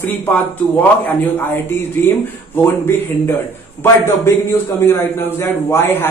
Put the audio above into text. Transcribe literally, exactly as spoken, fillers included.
Free path to walk and your I I T dream won't be hindered. But the big news coming right now is that why